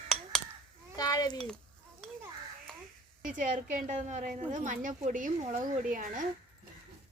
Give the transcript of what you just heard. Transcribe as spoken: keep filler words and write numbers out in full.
താഴെ വീഴും. ചേർക്കേണ്ടതെന്ന് പറയുന്നത് മഞ്ഞൾപ്പൊടിയും മുളക് പൊടിയാണ്.